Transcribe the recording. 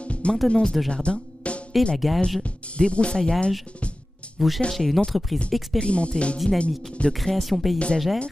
Maintenance de jardin, élagage, débroussaillage. Vous cherchez une entreprise expérimentée et dynamique de création paysagère?